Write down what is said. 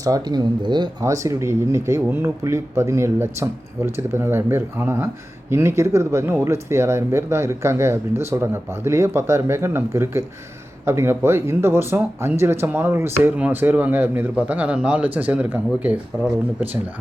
ஸ்டார்டிங்கில் வந்து ஆசிரியருடைய எண்ணிக்கை 1.17 லட்சம், 1,17,000 பேர். ஆனால் இன்றைக்கி இருக்கிறது பார்த்திங்கன்னா 1,07,000 பேர் தான் இருக்காங்க அப்படின்றது சொல்கிறாங்க. அப்போ அதுலேயே 10,000 பேர் நமக்கு இருக்குது. அப்படிங்கிறப்போ இந்த வருஷம் 5 லட்சம் மாணவர்கள் சேருவாங்க அப்படின்னு எதிர்பார்த்தாங்க. ஆனால் 4 லட்சம் சேர்ந்துருக்காங்க. ஓகே, பரவாயில்ல, ஒன்றும் பிரச்சனை இல்லை.